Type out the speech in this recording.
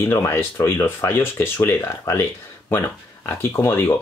Maestro y los fallos que suele dar, ¿vale? Bueno, aquí como digo,